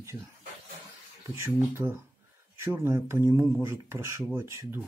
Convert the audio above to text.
Почему-то черная по нему может прошивать дугу.